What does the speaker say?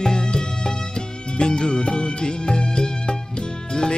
බිඳුණු දින.